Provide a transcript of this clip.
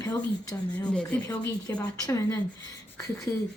벽이 있잖아요. 네네. 그 벽이 이렇게 맞추면은 그